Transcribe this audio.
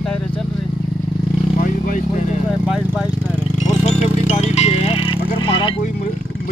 Tyre चल रहे हैं। 22-22 टायर है। 22-22 टायर है। और सबसे बड़ी तारीफ ये है, अगर हमारा कोई।